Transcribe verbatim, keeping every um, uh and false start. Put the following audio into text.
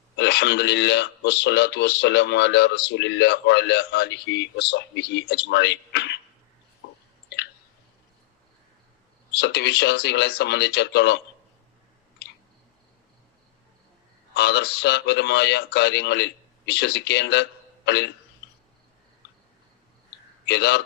അൽഹംദുലില്ലാ വസ്സലാത്തു വസ്സലാമു അലാ റസൂലില്ലാ വഅലാ ആലിഹി വസഹ്ബിഹി അജ്മഈൻ. സത്യവിശ്വാസികളെ സംബന്ധിച്ചിടത്തോളം ആദർശപരമായ കാര്യങ്ങളിൽ വിശ്വസിക്കേണ്ട യഥാർത്ഥ.